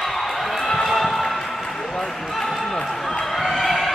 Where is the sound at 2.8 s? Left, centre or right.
Centre.